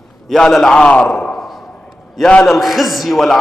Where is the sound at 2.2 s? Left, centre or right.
Centre.